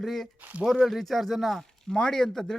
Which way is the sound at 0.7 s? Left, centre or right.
Centre.